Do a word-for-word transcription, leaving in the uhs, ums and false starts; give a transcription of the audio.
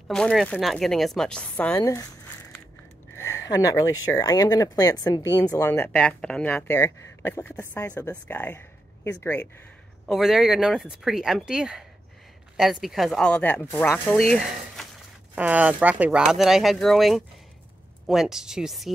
I'm wondering if they're not getting as much sun. I'm not really sure. I am gonna plant some beans along that back, but I'm not there. Like, look at the size of this guy. He's great. Over there, you're gonna notice it's pretty empty. That is because all of that broccoli, uh, broccoli rabe that I had growing went to seed.